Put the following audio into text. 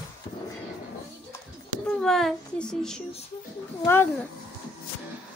Бывает, если честно. Ладно.